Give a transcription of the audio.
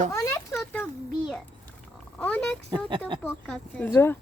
অনেক ছোট বিয়ে, অনেক ছোট পোকা আছে।